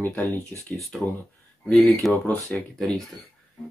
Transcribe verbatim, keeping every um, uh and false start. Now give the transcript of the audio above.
Металлические струны? Великий вопрос всех гитаристов.